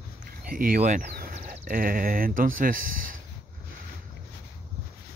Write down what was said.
Y bueno, entonces.